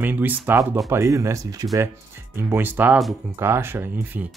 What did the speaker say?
Do estado do aparelho, né? Se ele estiver em bom estado, com caixa, enfim.